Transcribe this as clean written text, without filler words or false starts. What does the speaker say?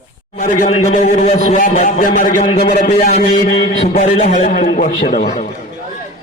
मार्गं समपूर्वस्वा मध्यमार्गं समर्पयामि. सुपारीला हळद कुंकू अक्षदा.